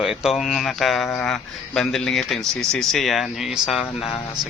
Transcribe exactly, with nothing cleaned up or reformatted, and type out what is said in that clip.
Itong naka-bundle ng ito, yung C C C yan, yung isa na.